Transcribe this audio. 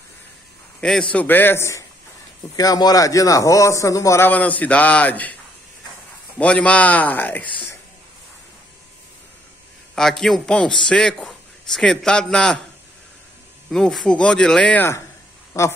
Quem soubesse o que é uma moradia na roça, não morava na cidade. Bom demais. Aqui um pão seco, esquentado no fogão de lenha. Uma